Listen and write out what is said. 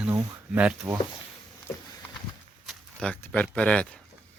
Ну, мертво. Так, тепер вперед.